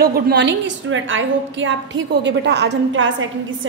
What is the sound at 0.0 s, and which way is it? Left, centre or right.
A woman's voice, right.